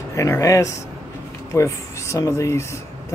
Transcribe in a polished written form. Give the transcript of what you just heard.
And her ass with some of these.